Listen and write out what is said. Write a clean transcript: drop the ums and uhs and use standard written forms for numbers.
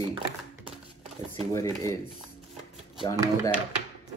Let's see what it is. Y'all know that.